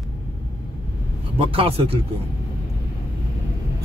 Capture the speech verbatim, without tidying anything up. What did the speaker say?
Albo kasę tylko.